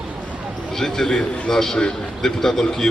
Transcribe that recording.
Жителі наші, депутатом Києва.